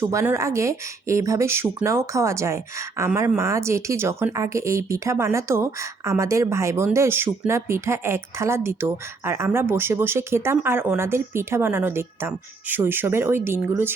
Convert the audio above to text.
চুবানোর আগে এইভাবে শুকনাও খাওয়া যায়। আমার মা জেঠি যখন আগে এই পিঠা বানাতো, আমাদের ভাই বোনদের শুকনা পিঠা এক থালা দিত, আর আমরা বসে বসে খেতাম আর ওনাদের পিঠা বানানো দেখতাম। শৈশবের ওই দিনগুলো।